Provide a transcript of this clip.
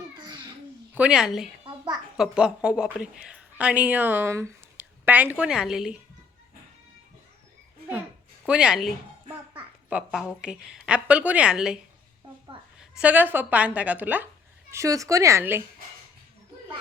कोणी आणले? पप्पा. हो बापरे. आणि पॅन्ट कोणी आणलेली? हं. कोणी आणली? पप्पा. ओके. ॲपल कोणी आणले? सगळंच पप्पा आणता का तुला? शूज कोणी आणले?